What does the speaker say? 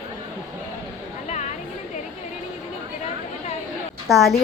താലി.